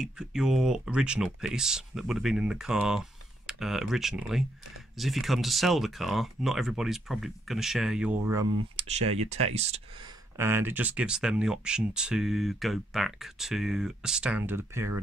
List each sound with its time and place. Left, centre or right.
0.0 s speech: centre
8.7 s speech: centre
10.3 s speech: centre